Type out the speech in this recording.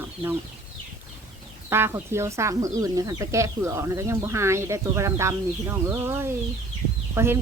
พี่น้อง ตาเขาเคี้ยวซ้ำมืออื่นเนี่ยคันไปแกะเผือกออกนี่ก็ยังบ่หายได้ตัวดำๆนี่พี่น้องเอ้ย พอเห็น